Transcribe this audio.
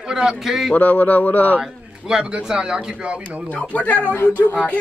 What up, Key? What up, what up, what up? All right. We gonna have a good time, y'all. Keep y'all, you know, we gonna Don't put that on YouTube.